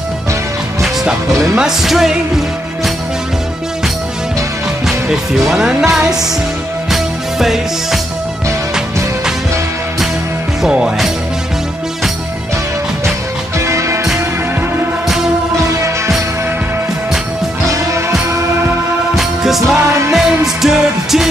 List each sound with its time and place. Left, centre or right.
0.8 s music: centre
5.4 s speech: centre
6.9 s music: centre
10.6 s speech: centre
13.6 s music: right
18.3 s music: right
19.1 s music: centre